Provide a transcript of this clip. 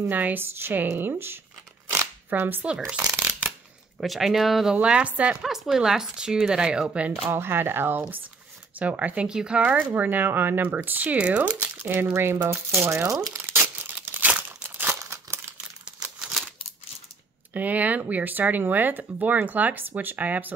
Nice change from Slivers, which I know the last set, possibly last two that I opened, all had elves. So our thank you card, we're now on number 2 in rainbow foil. And we are starting with Vorinclex, which I absolutely